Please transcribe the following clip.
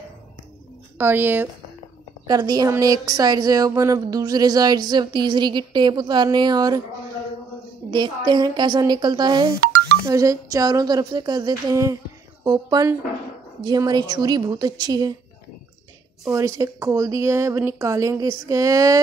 और ये कर दिए हमने एक साइड से ओपन, अब दूसरे साइड से, अब तीसरी की टेप उतारने हैं और देखते हैं कैसा निकलता है। और इसे चारों तरफ से कर देते हैं ओपन। ये हमारी छुरी बहुत अच्छी है। और इसे खोल दिया है, अब निकालेंगे इसके।